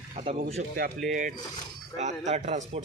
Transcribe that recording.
आता बघू शकतो आपले आता ट्रान्सपोर्ट.